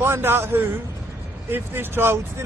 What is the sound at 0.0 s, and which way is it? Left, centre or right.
A man's voice, right.